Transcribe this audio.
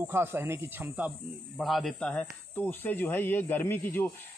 सूखा सहने की क्षमता बढ़ा देता है। तो उससे जो है ये गर्मी की जो